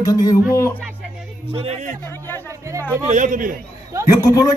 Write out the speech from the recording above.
Ekopolo.